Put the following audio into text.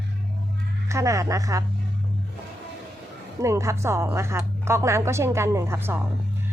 ขนาดนะครับ1/2นะครับก๊อกน้ำก็เช่นกัน1/2